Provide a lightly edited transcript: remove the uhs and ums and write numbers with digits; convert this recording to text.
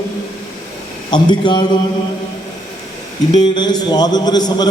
അന്തിക്കാടും ഇന്ത്യയുടെ സ്വാതന്ത്ര്യ സമര.